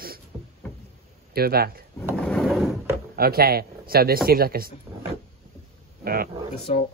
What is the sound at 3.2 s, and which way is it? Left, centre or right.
Speech, right.